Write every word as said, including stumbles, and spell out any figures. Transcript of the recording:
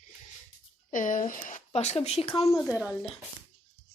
Ee, başka bir şey kalmadı herhalde.